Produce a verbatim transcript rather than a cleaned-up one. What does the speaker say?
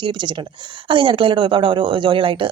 ശീലിപ്പിച്ച് വെച്ചിട്ടുണ്ട്. അത് കഴിഞ്ഞ് അടുക്കളയിലോട്ട് പോയപ്പോൾ അവിടെ ഓരോ ജോലികളായിട്ട്.